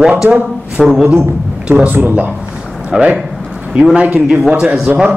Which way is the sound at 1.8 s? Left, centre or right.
Right.